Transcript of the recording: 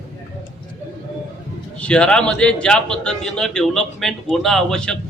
शहरामध्ये ज्या पद्धतीनं डेव्हलपमेंट होणं आवश्यक.